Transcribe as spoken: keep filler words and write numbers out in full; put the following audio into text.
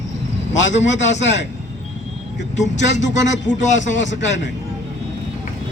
माझं मत असं आहे की तुमच्याच दुकानात फोटो असावा असं काय नाही.